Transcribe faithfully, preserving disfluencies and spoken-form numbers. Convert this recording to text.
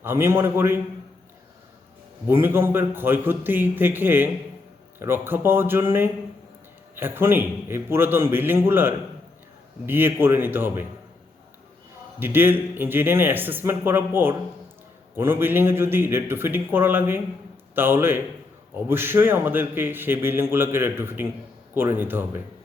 আমি মনে করি ভূমিকম্পের ক্ষয়ক্ষতি থেকে রক্ষা পাওয়ার জন্যে এখনই এই পুরাতন বিল্ডিংগুলার ডিএ করে নিতে হবে। Detail engineering assessment করার পর কোনো বিল্ডিংয়ে যদি রেট্রোফিটিং করা লাগে, তাহলে অবশ্যই আমাদেরকে সেই বিল্ডিংগুলোকে রেট্রোফিটিং করে নিতে হবে।